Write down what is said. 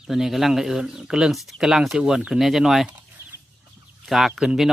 ตัวนี้กำลังสิอ้วนขึ้นแน่จะหน่อย กากขึ้นพี่น้อง